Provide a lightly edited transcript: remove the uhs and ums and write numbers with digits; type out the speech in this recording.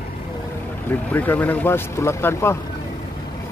Libre kami ng bus, tulakan pa.